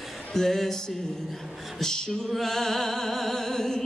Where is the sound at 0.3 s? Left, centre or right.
Centre.